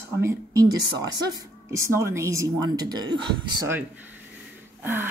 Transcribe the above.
I'm indecisive. It's not an easy one to do. So.